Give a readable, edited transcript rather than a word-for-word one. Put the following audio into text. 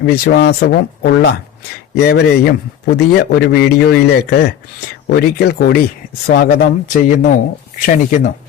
വിശ്വാസവും ഉള്ള ഏവരെയും പുതിയ ഒരു വീഡിയോയിലേക്ക് ഒരിക്കൽ കൂടി സ്വാഗതം ചെയ്യുന്നു, ക്ഷണിക്കുന്നു.